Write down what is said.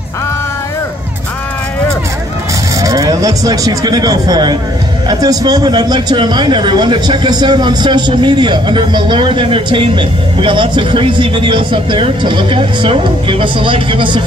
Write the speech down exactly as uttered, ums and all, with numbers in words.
Higher, higher. All right, it looks like she's gonna go for it. At this moment, I'd like to remind everyone to check us out on social media under Malort Entertainment. We got lots of crazy videos up there to look at, so give us a like, give us a